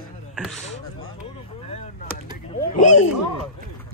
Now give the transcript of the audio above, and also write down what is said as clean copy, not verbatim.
Ooh.